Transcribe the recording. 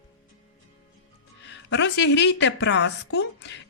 Розігрійте праску.